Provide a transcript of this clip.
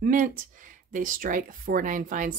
Mint. They strike 4.95